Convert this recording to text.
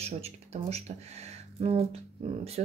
Мешочки, потому что, ну, вот, все.